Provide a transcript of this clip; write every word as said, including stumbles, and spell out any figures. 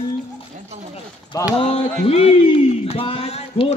For three, but.